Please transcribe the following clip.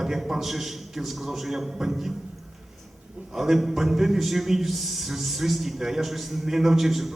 Так як пан Шишкін сказав, що я бандит, але бандити всі вміють свистіти, а я щось не навчився.